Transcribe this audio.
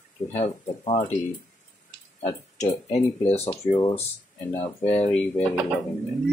to have the party at any place of yours in a very, very loving way.